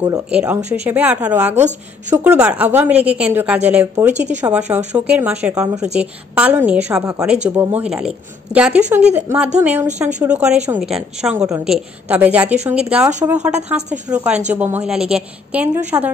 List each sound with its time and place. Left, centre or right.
0.0 s speech: centre
0.6 s speech: right
0.8 s speech: centre